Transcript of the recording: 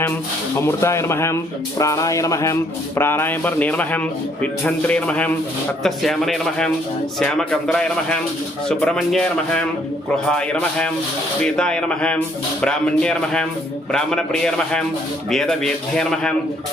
అమృతాయ నమః, ప్రాణాయ నమః, ప్రాణాయపర్ణే నమః, విఘ్నంత్రే నమః, రక్తశ్యామనే నమః, శ్యామకందరాయ నమః, సుబ్రహ్మణ్యాయ నమః, గృహాయ నమః, ప్రీతాయ నమః, బ్రాహ్మణ్యే నమః, బ్రాహ్మణప్రియ నమః, వేదవేద్యే నమః.